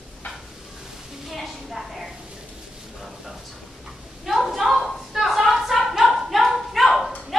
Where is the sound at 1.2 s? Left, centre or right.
Centre.